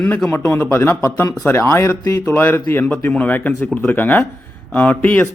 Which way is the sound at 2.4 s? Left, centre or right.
Left.